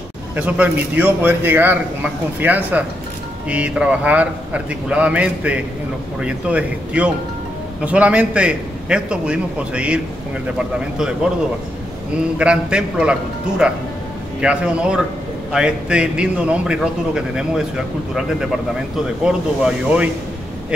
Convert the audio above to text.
Eso permitió poder llegar con más confianza y trabajar articuladamente en los proyectos de gestión. No solamente esto pudimos conseguir con el departamento de Córdoba, un gran templo a la cultura que hace honor a este lindo nombre y rótulo que tenemos de Ciudad Cultural del departamento de Córdoba, y hoy